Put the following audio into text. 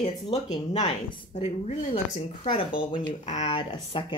It's looking nice, but it really looks incredible when you add a second.